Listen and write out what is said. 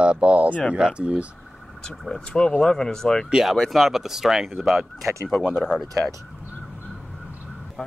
balls that you have to use. 12, 11 is like... Yeah, but it's not about the strength, it's about catching Pokemon that are hard to catch.